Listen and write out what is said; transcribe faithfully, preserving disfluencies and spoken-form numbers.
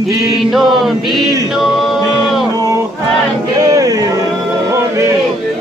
Ndino mbino hange.